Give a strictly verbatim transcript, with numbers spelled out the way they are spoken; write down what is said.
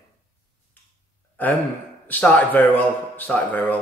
Um, started very well. Started very well.